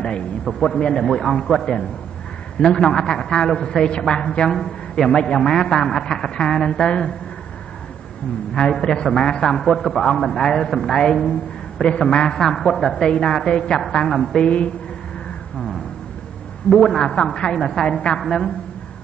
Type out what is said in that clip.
ដី ព្រះពុទ្ធមានតែមួយអង្គគត់ទេ។ នឹងក្នុងអត្ថកថាលោកសរសេរច្បាស់អញ្ចឹង យ៉ាងម៉េចយ៉ាងម៉ាតាមអត្ថកថាហ្នឹងទៅ។ ហើយព្រះសម្មាសម្ពុទ្ធក៏ព្រះអង្គមិនដែលសម្ដែងព្រះសម្មាសម្ពុទ្ធដតីណាទេ ចាប់តាំងអំពី4អសង្ខ័យមួយសែនកប្បហ្នឹង។